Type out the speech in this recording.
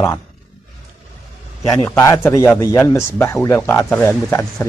يعني القاعات الرياضية، المسبح ولا القاعات الرياضية المتعددة.